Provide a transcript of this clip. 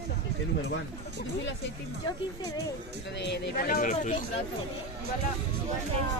¿Qué número van? Yo soy la séptima. Yo 15B. ¿Qué número sois?